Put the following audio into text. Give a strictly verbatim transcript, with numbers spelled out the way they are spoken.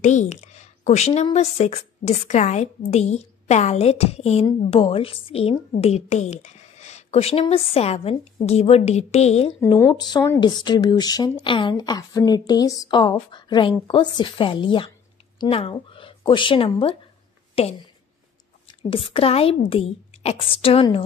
Question number six, describe the palate in birds in detail. Question number seven, give a detailed notes on distribution and affinities of Rhynchocephalia. Now, question number ten. Describe the external